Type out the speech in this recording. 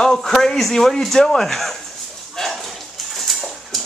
Oh, crazy, what are you doing?